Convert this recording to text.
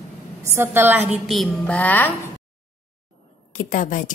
Setelah ditimbang, kita baca.